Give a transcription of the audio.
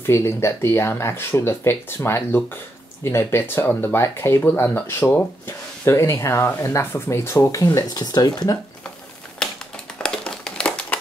Feeling that the actual effect might look, you know, better on the white cable, I'm not sure. So anyhow, enough of me talking, let's just open it.